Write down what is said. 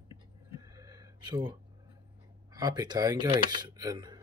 So happy tying, guys, and